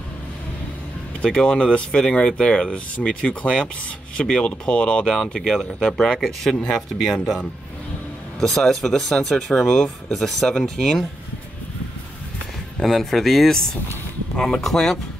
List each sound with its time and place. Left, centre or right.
1.2 s speech: left
6.1 s speech: centre
8.4 s speech: centre
12.8 s speech: centre